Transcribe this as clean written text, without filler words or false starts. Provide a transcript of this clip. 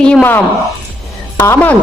தெரியுமாம். ஆமாங்க.